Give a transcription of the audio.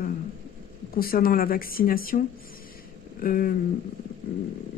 Concernant la vaccination.